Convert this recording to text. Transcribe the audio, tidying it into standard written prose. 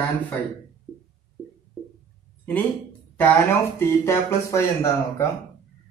Tan phi. ഇനി tan of theta plus phi എന്താ നോക്കാം.